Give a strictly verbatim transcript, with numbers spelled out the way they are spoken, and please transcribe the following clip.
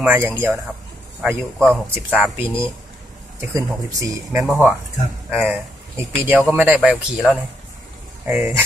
มาอย่างเดียวนะครับ อายุก็หกสิบสามปีนี้ จะขึ้นหกสิบสี่แม่นบ่พอ ครับ เอออีกปีเดียวก็ไม่ได้ใบขับขี่แล้วเนี่ย เออ